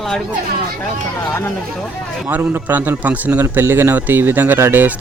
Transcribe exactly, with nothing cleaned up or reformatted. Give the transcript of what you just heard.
ఆడిపోతున్నాం చాలా ఆనందంతో. మారుగుంట ప్రాంతంలో ఫంక్షన్ కానీ పెళ్లి కానీ అవుతే ఈ విధంగా రెడీ.